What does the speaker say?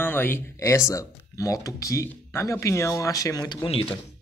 Aí essa moto que, na minha opinião, eu achei muito bonita.